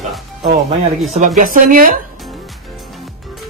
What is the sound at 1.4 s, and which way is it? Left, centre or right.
Speech, right.